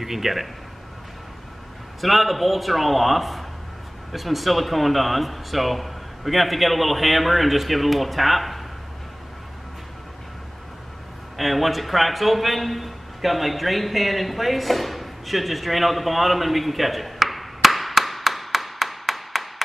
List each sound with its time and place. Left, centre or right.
0.0 s speech: centre
2.0 s speech: centre
11.3 s a man's voice: centre